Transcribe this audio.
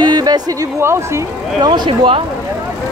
Ben, c'est du bois aussi, planche et bois.